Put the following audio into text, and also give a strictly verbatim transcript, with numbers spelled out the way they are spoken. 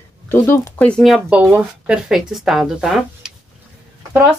Tudo coisinha boa, perfeito estado, tá? Próximo.